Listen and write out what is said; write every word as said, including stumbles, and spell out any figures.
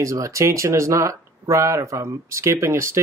My tension is not right, or if I'm skipping a stitch.